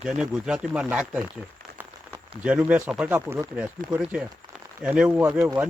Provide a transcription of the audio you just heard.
જેને ગુજરાતીમાં નાગ કહે છે, જેનું મેં સફળતાપૂર્વક રેસ્ક્યુ કર્યું છે. એને હું હવે વન